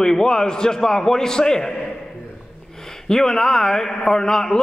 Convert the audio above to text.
He was just by what he said. You and I are not